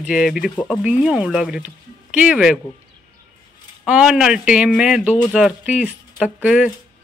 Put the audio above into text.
जे भी देखो अब यहाँ होने लग रहे तो के वेगो आने वाले टाइम में 2030 तक।